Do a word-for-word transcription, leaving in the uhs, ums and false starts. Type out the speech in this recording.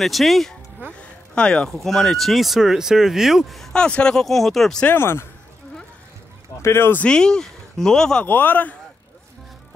Manetim? Uhum. Aí, ó, colocou o manetim, serviu. Ah, os caras colocou um rotor pra você, mano? Uhum. Pneuzinho, novo agora.